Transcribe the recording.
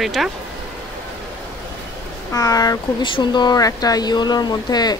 এটা। আর খুবই সুন্দর একটা ইয়েলোর মধ্যে।